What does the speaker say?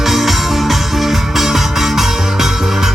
(no speech)